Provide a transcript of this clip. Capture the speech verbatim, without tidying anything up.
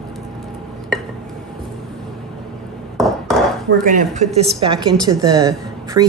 We're gonna put this back into the pre